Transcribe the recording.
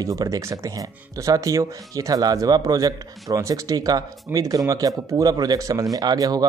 के ऊपर देख सकते हैं। तो साथियों, ये था लाजवाब प्रोजेक्ट ट्रॉन 60 का। उम्मीद करूंगा कि आपको पूरा प्रोजेक्ट समझ में आ गया होगा।